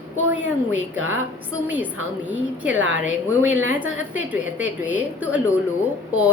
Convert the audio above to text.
ကိုယ့်ရဲ့ငွေကစုမိဆောင်းမိဖြစ်လာတယ်ငွေဝင်လမ်းကြောင်းအသစ်တွေအသစ်တွေသူ့အလိုလိုပေါ်။